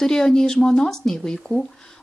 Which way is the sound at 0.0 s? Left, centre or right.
Centre.